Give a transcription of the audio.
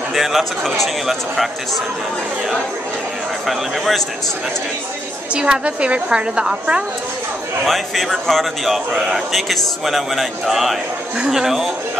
And then lots of coaching and lots of practice, and then yeah, and I finally memorized it, so that's good. Do you have a favorite part of the opera? My favorite part of the opera, I think it's when I die, you know.